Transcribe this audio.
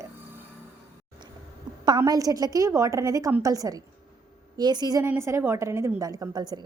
Palm oil చెట్లకి water అనేది compulsory. ఏ season అయినా సరే వాటర్ అనేది ఉండాలి కంపల్సరీ.